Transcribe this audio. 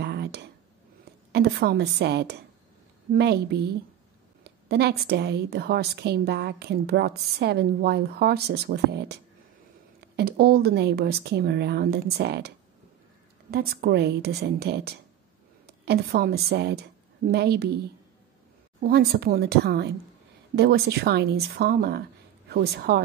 Bad. And the farmer said, "Maybe." The next day the horse came back and brought 7 wild horses with it. And all the neighbors came around and said, "That's great, isn't it?" And the farmer said, "Maybe." Once upon a time, there was a Chinese farmer whose horse